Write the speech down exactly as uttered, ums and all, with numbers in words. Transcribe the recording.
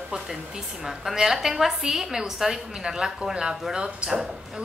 Potentísima. Cuando ya la tengo así, me gusta difuminarla con la brocha. Me